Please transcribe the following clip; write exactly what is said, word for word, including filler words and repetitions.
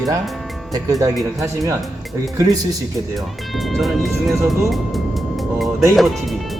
랑 댓글 달기 이렇게 하시면 여기 글을 쓸 수 있게 돼요. 저는 이 중에서도 어, 네이버 티비.